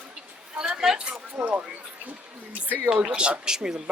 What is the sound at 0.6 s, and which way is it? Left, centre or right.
Speech, centre.